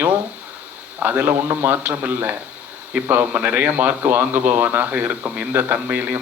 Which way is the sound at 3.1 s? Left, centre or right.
Right.